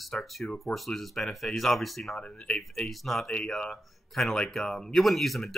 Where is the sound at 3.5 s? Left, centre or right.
Centre.